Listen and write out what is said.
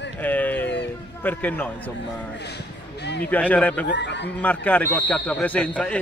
Perché no, insomma, mi piacerebbe marcare qualche altra presenza.